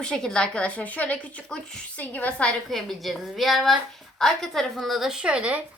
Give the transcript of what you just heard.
Bu şekilde arkadaşlar, şöyle küçük uç silgi vesaire koyabileceğiniz bir yer var. Arka tarafında da şöyle.